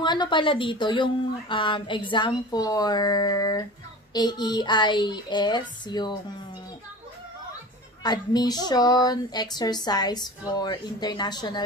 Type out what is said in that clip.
Ano pala dito, yung exam for AEIS, yung admission exercise for international.